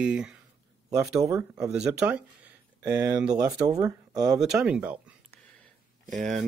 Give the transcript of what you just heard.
The leftover of the zip tie and the leftover of the timing belt. And